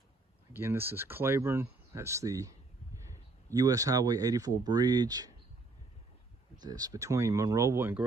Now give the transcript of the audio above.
Again, this is Cleburne. That's the U.S. Highway 84 bridge. It's between Monroeville and